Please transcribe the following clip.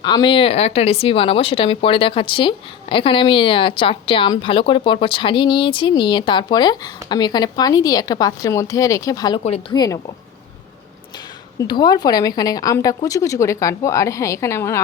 আমের একটা রেসিপি বানাবো, সেটা আমি পরে দেখাচ্ছি। এখানে আমি 4টে আম ভালো করে পরপর ছাড়িয়ে নিয়েছি, নিয়ে তারপরে আমি এখানে পানি দিয়ে একটা পাত্রের মধ্যে রেখে ভালো করে ধুয়ে নেব। ধোয়ার পরে আমি এখানে আমটা কুচি কুচি করে কাটবো। আর হ্যাঁ, এখানে আমার